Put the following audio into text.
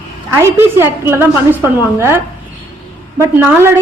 IBC ஆக்டில் தான் punish பண்ணுவாங்க. பட் நாளடைவில்.